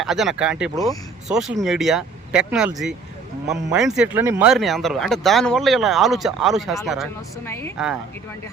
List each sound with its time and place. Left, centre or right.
0.0 s speech: centre